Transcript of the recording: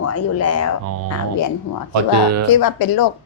หัวอยู่แล้ว อ๋อ เวียนหัว พอเจอ คิดว่าเป็นโรค